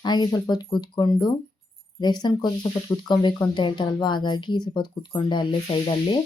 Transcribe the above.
ಹಾಗೆ ಸ್ವಲ್ಪ ಹೊತ್ತು ಕೂತ್ಕೊಂಡು, ದೇವಸ್ಥಾನಕ್ಕೆ ಹೋದ್ರೆ ಸ್ವಲ್ಪ ಹೊತ್ತು ಕೂತ್ಕೊಬೇಕು ಅಂತ ಹೇಳ್ತಾರಲ್ವ, ಹಾಗಾಗಿ ಸ್ವಲ್ಪ ಹೊತ್ತು ಕೂತ್ಕೊಂಡೆ ಅಲ್ಲೇ ಸೈಡಲ್ಲಿ.